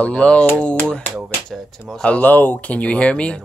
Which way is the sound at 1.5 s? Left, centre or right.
Centre.